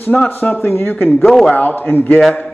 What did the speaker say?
It's not something you can go out and get.